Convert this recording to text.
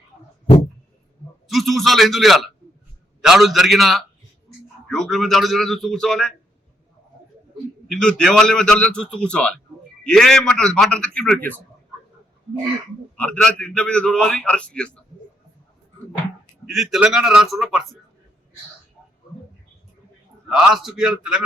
చూస్తూ కూర్చోవాలి హిందువులు. ఇవాళ దాడులు జరిగినా యువకుల మీద దాడులు జరిగినా చూస్తూ కూర్చోవాలి, హిందూ దేవాలయం మీద దాడులు జరిగినా చూస్తూ కూర్చోవాలి. ఏం మాట్లాడితే క్రిమినల్ కేసు. అర్ధరాత్రి ఇంటి మీద చూడవాలి, అరెస్ట్ చేస్తాం. ఇది తెలంగాణ రాష్ట్రంలో పరిస్థితి. లాస్ట్ తెలంగాణ.